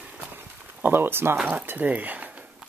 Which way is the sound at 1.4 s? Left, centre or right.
Right.